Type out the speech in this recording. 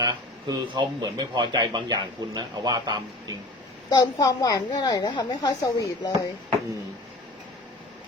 นะคือเขาเหมือนไม่พอใจบางอย่างคุณนะเอาว่าตามจริง เติมความหวานกันหน่อยนะคะ ไม่ค่อยสวีทเลย อืม